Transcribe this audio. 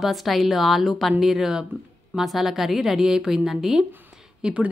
Style aloo paneer masala curry ready అయిపోయిందండి. ఇప్పుడు.